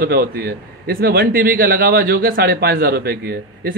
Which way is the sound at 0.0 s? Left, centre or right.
Right.